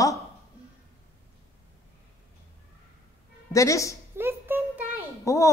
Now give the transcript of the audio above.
That is? Liechtenstein. Oh.